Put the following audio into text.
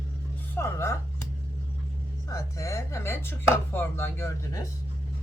Sonra zaten hemen çıkıyor formdan, gördünüz.